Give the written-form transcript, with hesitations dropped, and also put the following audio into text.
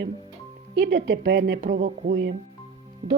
І ДТП не провокуємо.